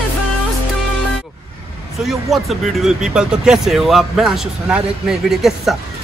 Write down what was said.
So yo what's up beautiful people, तो कैसे हो आप? मैं आशु सोनार एक नई वीडियो के साथ।